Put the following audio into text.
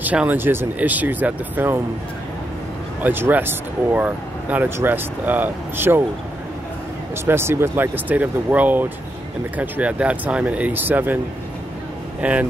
Challenges and issues that the film addressed, or not addressed, showed, especially with like the state of the world and the country at that time in '87. And